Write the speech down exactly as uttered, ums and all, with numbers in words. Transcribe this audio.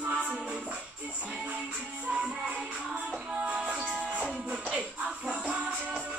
Seven, one, two, three, six, seven, eight, one, two.